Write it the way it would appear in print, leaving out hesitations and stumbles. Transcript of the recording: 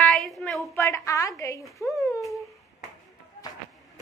Guys मैं ऊपर आ गई हूँ।